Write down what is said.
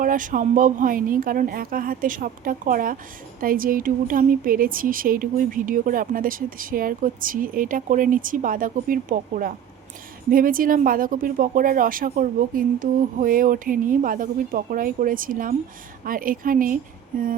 করা সম্ভব হয়নি, কারণ একা হাতে সবটা করা, তাই যেইটুকুটা আমি পেরেছি সেইটুকুই ভিডিও করে আপনাদের সাথে শেয়ার করছি। এটা করে নিচ্ছি বাঁধাকপির পকোড়া। ভেবেছিলাম বাঁধাকপির পকোড়া রসা করব, কিন্তু হয়ে ওঠেনি, বাঁধাকপির পকোড়াই করেছিলাম। আর এখানে।